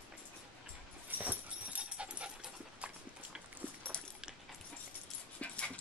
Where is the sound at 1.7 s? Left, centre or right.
Right.